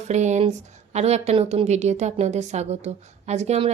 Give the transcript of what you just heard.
Friends, আরও একটা নতুন ভিডিওতে আপনাদের স্বাগত। আজকে আমরা